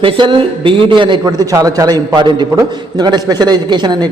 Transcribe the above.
Special BEd అనేటువంటిది చాలా చాలా ఇంపార్టెంట్ ఇప్పుడు. ఎందుకంటే స్పెషల్ ఎడ్యుకేషన్.